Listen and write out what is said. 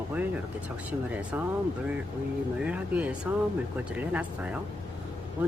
이렇게 적심을 해서 물 올림을 하기 위해서 물꽂이를 해놨어요.